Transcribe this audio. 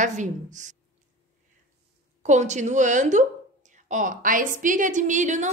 Vimos. Continuando, ó, a espiga de milho não